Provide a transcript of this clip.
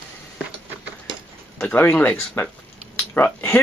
The glowing legs. No. Right, here.